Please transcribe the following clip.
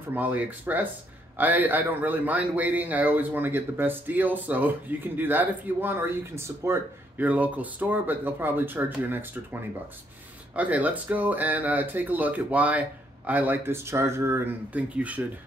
From AliExpress. I don't really mind waiting. I always want to get the best deal, so you can do that if you want, or you can support your local store, but they'll probably charge you an extra 20 bucks. Okay, let's go and take a look at why I like this charger and think you should